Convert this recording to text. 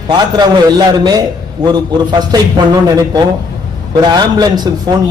பார்க்குறவங்க எல்லாருமே ஒரு ஃபர்ஸ்ட் எய்ட் பண்ணணும்னு நினைப்போம். ஒரு ஆம்புலன்ஸுக்கு ஃபோன்.